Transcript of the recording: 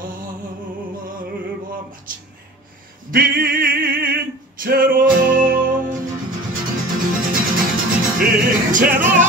All'alba 마침내 vincerò, vincerò.